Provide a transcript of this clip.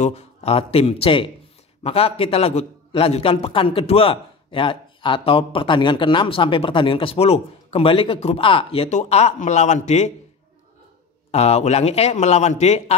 Tim C. Maka kita lanjutkan pekan kedua ya, atau pertandingan ke-6 sampai pertandingan ke-10. Kembali ke grup A, yaitu A melawan D, ulangi, E melawan D, A.